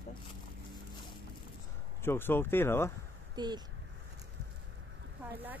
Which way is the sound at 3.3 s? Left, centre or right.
Centre.